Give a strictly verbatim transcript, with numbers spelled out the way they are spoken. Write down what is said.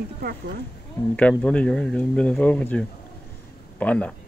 Niet te pakken hoor. Ik heb het toch niet hoor, ik ben een vogeltje. Panda.